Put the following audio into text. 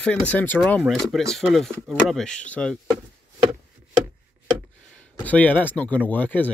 Fit in the centre armrest, but it's full of rubbish. So yeah, that's not going to work, is it?